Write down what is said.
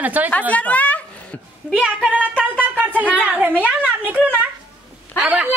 असगरवा बियाह करेला तल तल कर चली जा रे में, या ना निकलू ना। अब।